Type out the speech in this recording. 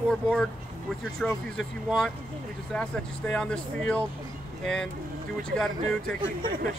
Scoreboard with your trophies if you want. We just ask that you stay on this field and do what you got to do. Take your picture.